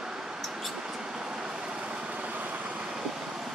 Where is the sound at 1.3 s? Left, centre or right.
Right.